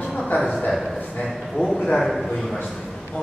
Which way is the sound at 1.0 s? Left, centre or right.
Left.